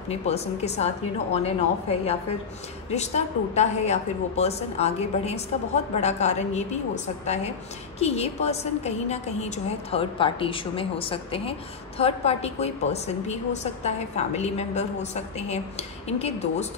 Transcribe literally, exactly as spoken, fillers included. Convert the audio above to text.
अपने पर्सन के साथ you know on and off है या फिर रिश्ता टूटा है या फिर वो पर्सन आगे बढ़े, इसका बहुत बड़ा कारण ये भी हो सकता है कि ये पर्सन कहीं ना कहीं जो है third party issue में हो सकते हैं। थर्ड पार्टी कोई पर्सन भी हो सकता है, फैमिली मेम्बर हो सकते हैं, इनके दोस्त।